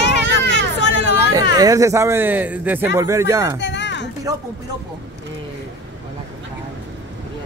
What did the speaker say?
Él se sabe desenvolver ya. Un piropo, un piropo. Hola, ¿qué tal?